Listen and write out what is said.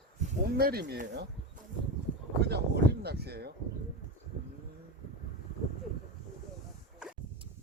옥내림이에요? 그냥 올림 낚시예요?